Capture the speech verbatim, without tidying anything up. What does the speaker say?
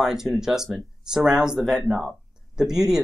Fine-tune adjustment surrounds the vent knob. The beauty of